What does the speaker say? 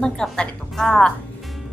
なかったりとか。